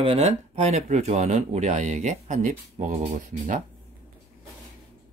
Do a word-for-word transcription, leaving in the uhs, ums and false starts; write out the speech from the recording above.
그러면은 파인애플을 좋아하는 우리 아이에게 한 입 먹어보겠습니다.